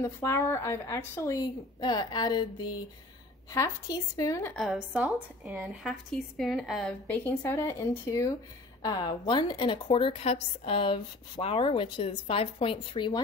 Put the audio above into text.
The flour, I've actually added the half teaspoon of salt and half teaspoon of baking soda into 1 1/4 cups of flour, which is 5.31